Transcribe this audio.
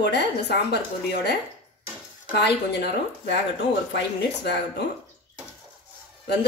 இந்த சாம்பார் பொடியோட காய் கொஞ்ச நேரம் வேகட்டும், ஒரு 5 மினிட்ஸ் வேகட்டும்.